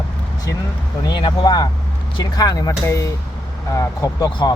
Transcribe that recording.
ชิ้นตัวนี้นะเพราะว่าชิ้นข้างเนี่ยมันไป ขบตัวขอบ